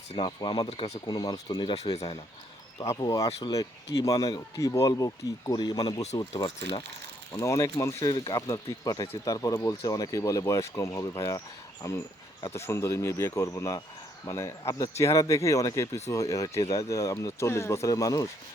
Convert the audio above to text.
না আপু, আমাদের কাছে কোনো মানুষ তো নিরাশ হয়ে যায় না। তো আপু আসলে কি মানে কি বলবো কি করি মানে বুঝতে উঠতে পারছি না। মানে অনেক মানুষের আপনার পিক পাঠাইছি, তারপরে বলছে, অনেকেই বলে বয়স কম হবে ভাইয়া, আমি এত সুন্দরী মেয়ে বিয়ে করব না। মানে আপনার চেহারা দেখেই অনেকে পিছু হটে যায় যে আপনার 40 বছরের মানুষ।